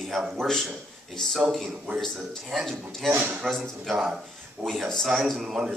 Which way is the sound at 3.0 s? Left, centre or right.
Right.